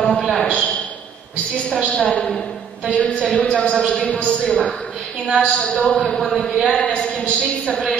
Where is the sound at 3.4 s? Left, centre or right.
Centre.